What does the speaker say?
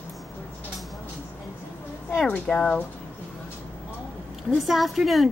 There we go. This afternoon,